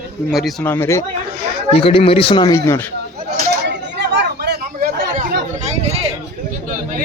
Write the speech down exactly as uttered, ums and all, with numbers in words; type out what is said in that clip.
ಈ ಮರಿ ಸುನಾಮಿ ರೀ. ಈ ಕಡೆ ಮರಿ ಸುನಾಮಿ ಐತಿ ನೋಡ್ರಿ.